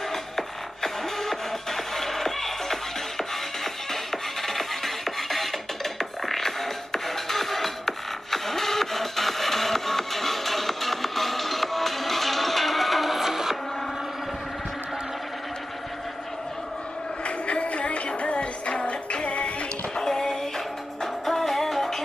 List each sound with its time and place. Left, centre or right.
0.1 s music: centre
17.2 s music: left
20.0 s music: left
20.5 s music: centre